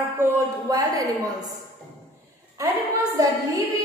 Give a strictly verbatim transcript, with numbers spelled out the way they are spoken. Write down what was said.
Are called wild animals. Animals that live